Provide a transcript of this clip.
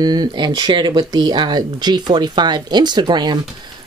And shared it with the G45 Instagram.